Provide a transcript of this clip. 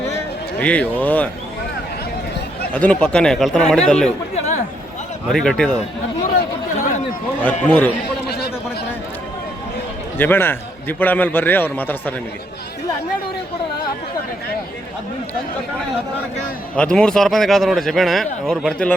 ಅಯ್ಯಯ್ಯೋ, ಅದನ್ನು ಪಕ್ಕನೆ ಕಳ್ತನ ಮಾಡಿದ್ದಲ್ಲಿ. ಮರಿ ಗಟ್ಟಿದಾವ. 13. ಜಬೇಣ, ದೀಪಾವಳಿ ಆಮೇಲೆ ಬರ್ರಿ, ಅವ್ರು ಮಾತಾಡ್ತಾರೆ ನಿಮಗೆ. ಇಲ್ಲ, 12.5 ಕೊಡೋಣ. 13,000 ರೂಪಾಯಿ ಕಾದ ನೋಡಿ ಜಬೇಣ, ಅವ್ರು ಬರ್ತಿಲ್ಲ.